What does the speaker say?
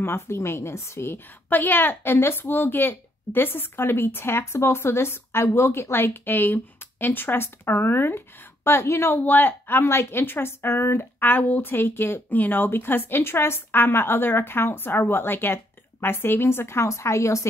Monthly maintenance fee. But yeah, and this is going to be taxable. So this, I will get like a interest earned. But you know what? I'm like, interest earned, I will take it, you know, because interest on my other accounts are what, like at my savings accounts, high yield.